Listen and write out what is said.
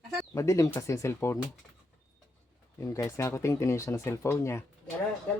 Madilim kasi yung cellphone mo. Yun guys, nakakuting-tingin siya ng cellphone niya.